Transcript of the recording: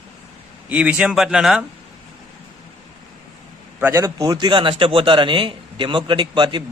ఈ విషయం పట్లన ప్రజలు పూర్తిగా నష్టపోతారని డెమోక్రటిక్ పార్టీ.